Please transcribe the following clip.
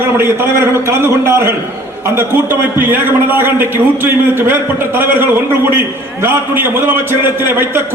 நம்முடைய தலைவர்கள் கலந்து கொண்டார்கள். அந்த கூட்டமைப்பில் ஏகமனதாக அன்றைக்கு 150க்கு மேற்பட்ட தலைவர்கள் ஒன்று கூடி நாட்டுடைய முதலமைச்சரிடத்திலே வைத்த.